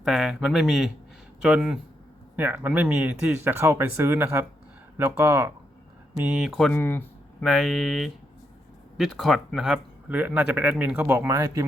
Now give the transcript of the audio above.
แต่มันไม่มีจน เนี่ยมันไม่มีที่จะเข้าไปซื้อนะครับ แล้วก็ มีคนใน Discord นะครับ หรือน่าจะเป็นแอดมินเขาบอกมาให้พิมพ์